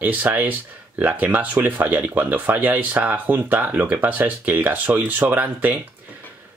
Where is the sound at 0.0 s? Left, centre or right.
Right.